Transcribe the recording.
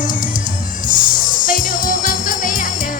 ไปดูมาเมื่อไม่อยากเดิ